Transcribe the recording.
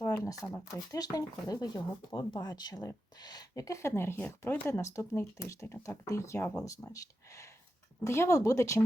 Актуальне саме в той тиждень, коли ви його побачили. В яких енергіях пройде наступний тиждень? Отак, диявол, значить. Диявол буде чим.